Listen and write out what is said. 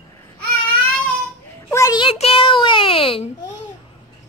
What are you doing?